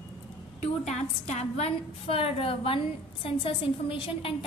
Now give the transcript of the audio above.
Two tabs, tab 1 for one sensor's information and